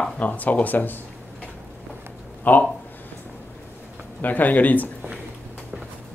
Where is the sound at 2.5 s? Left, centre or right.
Left.